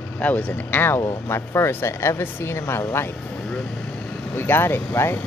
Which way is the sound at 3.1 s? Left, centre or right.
Centre.